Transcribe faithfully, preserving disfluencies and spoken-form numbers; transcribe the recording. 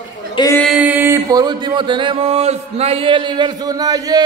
Y por último tenemos Nayeli versus Nayeli.